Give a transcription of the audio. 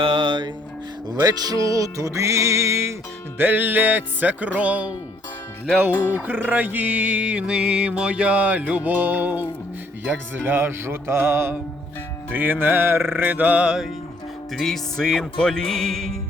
Лечу туди, де лється кров, для України моя любов, як зляжу там, ти не riдай, твій син поліг.